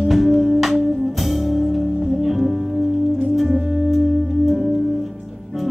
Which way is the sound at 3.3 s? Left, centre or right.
Centre.